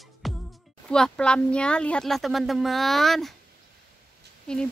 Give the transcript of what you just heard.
Buah plumnya, lihatlah teman-teman. Ini.